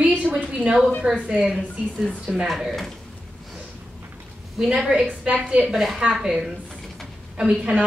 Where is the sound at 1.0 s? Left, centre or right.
Centre.